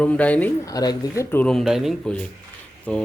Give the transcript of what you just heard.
Room dining আর একদিকে 2 room dining project. তো।